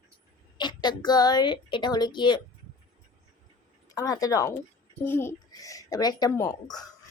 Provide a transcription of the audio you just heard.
একটা গার্ল, এটা হলো গিয়ে আমার হাতে রং, তারপরে একটা মগ।